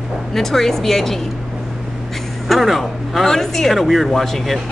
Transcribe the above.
Notorious B.I.G. I don't know. I want to see it. It's kind of weird watching it.